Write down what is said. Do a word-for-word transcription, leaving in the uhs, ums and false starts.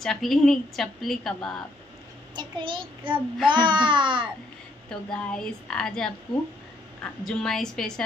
चकली नहीं, चपली कबाब। चकली कबाब। तो गाइस, आज आपको जुम्मा स्पेशल।